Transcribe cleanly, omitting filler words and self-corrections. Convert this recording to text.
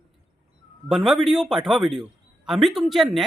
बनवा व्हिडिओ, पाठवा व्हिडिओ. आम्ही तुमच्या न्याय.